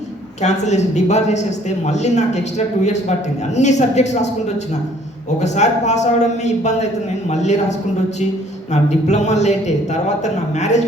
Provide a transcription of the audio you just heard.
Cancel చేసి debar చేసేస్తే మళ్ళీ నాకు ఎక్స్ట్రా 2 ఇయర్స్ పట్టింది. అన్ని సబ్జెక్ట్స్ రాసుకుంటూ వచ్చిన, ఒకసారి పాస్ అవడమే ఇబ్బంది అవుతుంది. నేను మళ్ళీ రాసుకుంటూ వచ్చి నా డిప్లొమా లేటే, తర్వాత నా మ్యారేజ్.